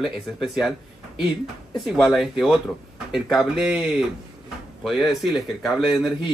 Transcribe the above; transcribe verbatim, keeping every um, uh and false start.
Es especial y es igual a este otro. El cable, podría decirles que el cable de energía.